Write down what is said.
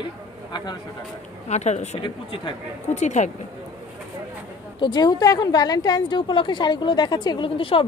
1800 টাকা। 1800। এটা কুচি থাকবে। কুচি থাকবে। তো যেহেতু এখন ভ্যালেন্টাইন্স ডে উপলক্ষে শাড়িগুলো দেখাচ্ছি, এগুলো কিন্তু সব।